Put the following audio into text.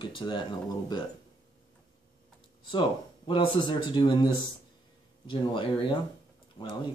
Get to that in a little bit. So, what else is there to do in this general area? Well, you